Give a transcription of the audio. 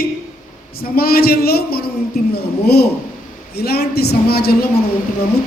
సమాజంలో మనం ఉంటున్నాము. ఇలాంటి సమాజంలో మనం ఉంటున్నాము.